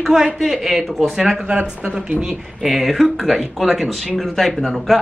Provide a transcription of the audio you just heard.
加えて、こう背中からつった時に、フックが1個だけのシングルタイプなのか、